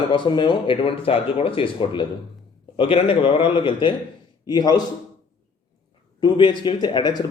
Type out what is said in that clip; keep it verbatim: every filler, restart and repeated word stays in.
దానికోసం మేము ఎటువంటి ఛార్జ్ కూడా చేసుకోవట్లేదు. ఓకేనండి, ఇక వివరాల్లోకి వెళ్తే ఈ house two B H K with attached.